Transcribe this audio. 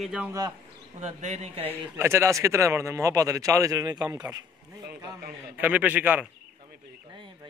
جاؤں گا، ادھر دیر نہیں کرے گی۔ اچھا، ݙس کتنے بݨدے؟ محبت والے 40 چ نہیں، کم کر۔ نہیں، کم نہیں۔ کمی پیشی کر۔ نہیں بھائی۔